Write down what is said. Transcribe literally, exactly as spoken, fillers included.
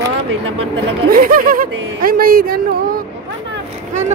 May laman talaga. Ay, may ano, oh. Hanap. Hanap.